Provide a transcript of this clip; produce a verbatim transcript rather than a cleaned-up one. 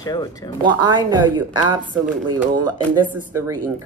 Show it to me. Well, I know you absolutely, and this is the reading.